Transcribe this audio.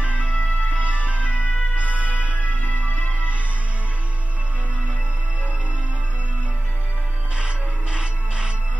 (no speech)